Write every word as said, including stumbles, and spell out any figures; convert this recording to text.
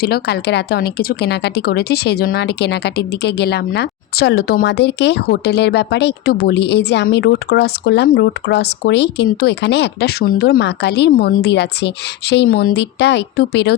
কালকে রাতে অনেক কিছু কেনাকাটি করেছি, সেই জন্য আর কেনাকাটির দিকে গেলাম না। চলো তোমাদেরকে হোটেলের ব্যাপারে একটু বলি। এই যে আমি রোড ক্রস করলাম, রোড ক্রস করেই কিন্তু এখানে একটা সুন্দর মা কালীর মন্দির আছে। সেই মন্দিরটা একটু পেরো।